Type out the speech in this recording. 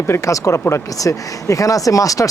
কাজ করা প্রোডাক্ট আছে। এখানে আছে মাস্টার।